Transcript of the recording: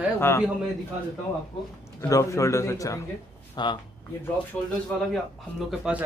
है, वो भी हमें दिखा देता हूँ आपको। ड्रॉप शोल्डर्स, अच्छा। हाँ, ये ड्रॉप शोल्डर्स वाला भी हम लोग के पास।